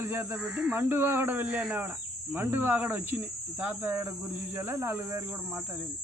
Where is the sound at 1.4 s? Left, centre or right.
Centre.